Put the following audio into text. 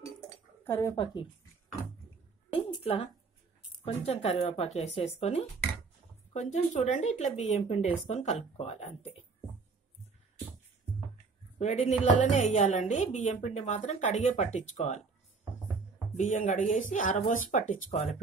కరివేపాకు ఇట్లా కొంచెం కరివేపాకు వేసేసుకొని కొంచెం చూడండి ఇట్లా బియ్యం పిండి వేసుకొని కలుపుకోవాలి అంతే. వేడి నీళ్ళలోనే వేయాలండి. బియ్యం పిండి మాత్రం కడిగే పట్టించుకోవాలి. బియ్యం కడిగేసి అరబోసి పట్టించుకోవాలి.